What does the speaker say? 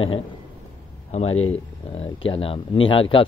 हैं हमारे क्या नाम, निहारिका।